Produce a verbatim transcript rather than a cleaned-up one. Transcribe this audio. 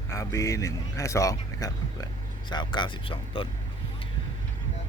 อาร์ บี หนึ่งห้าสอง นะครับเพื่อนสาวเก้าสิบสองต้น